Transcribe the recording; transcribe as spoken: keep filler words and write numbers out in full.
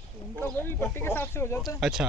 उनका वही पट्टी के हिसाब से हो जाता है। अच्छा।